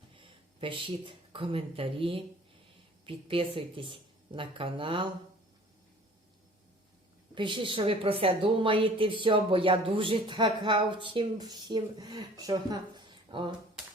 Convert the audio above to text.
Пишіть коментарі, підписуйтесь на канал. Пишіть, що ви про це думаєте, все, бо я дуже така втім всім, що. О.